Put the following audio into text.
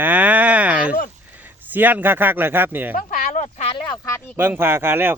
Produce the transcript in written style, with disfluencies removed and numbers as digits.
เซียนคักๆเลยครับเนี่ย เบิ่งผารถขาดแล้วขาดอีก เบิ้งผ่าขาดแล้ว